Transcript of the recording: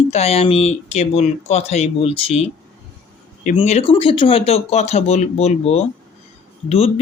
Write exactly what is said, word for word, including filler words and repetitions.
তাই আমি কেবল কথাই বলছি এবং এরকম ক্ষেত্রে হয়তো কথা বল বলবো। দুধ।